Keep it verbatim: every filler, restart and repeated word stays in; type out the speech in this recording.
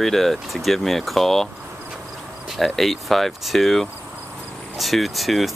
Free to, to give me a call at eight five two, two two.